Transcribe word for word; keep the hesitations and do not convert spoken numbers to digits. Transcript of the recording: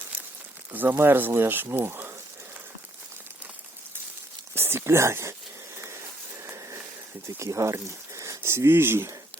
Замерзли аж, ну, стекляні. І такі гарні, свіжі.